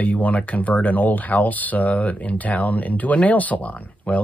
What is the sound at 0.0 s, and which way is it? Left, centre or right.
Speech, left.